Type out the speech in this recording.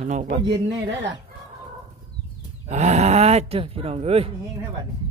นอก โอ้ เย็นแน่ได้ล่ะ เจ้าพี่น้องเอ้ย มีแฮงแท้บัดนี้